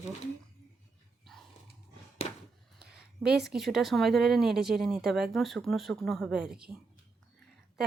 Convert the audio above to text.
বেশ কিছুটা সময় ধরে নেড়ে চেড়ে নিতে হবে, একদম শুকনো শুকনো হবে আর কি।